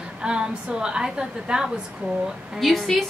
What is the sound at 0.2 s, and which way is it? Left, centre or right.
A woman's voice, centre.